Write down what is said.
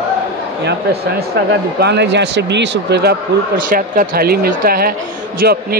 यहाँ पे संस्था का दुकान है जहाँ से 20 रुपए का फूल प्रसाद का थाली मिलता है, जो अपने।